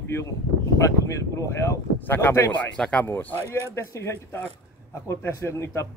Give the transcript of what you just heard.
Um prato de comida por R$1, não tem mais. Acabou-se. Aí é desse jeito que está acontecendo no Itapuã.